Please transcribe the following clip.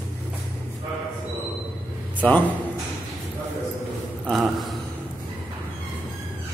Co? Aha.